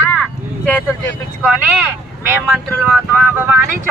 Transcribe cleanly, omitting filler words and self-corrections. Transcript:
చేతులు చూపించుకొని మేము మంత్రులు అవుతామా అవ్వమా అని.